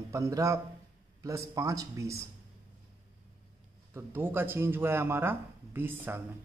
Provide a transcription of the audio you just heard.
15 plus 5 20, तो 2 का change हुआ है हमारा 20 साल में।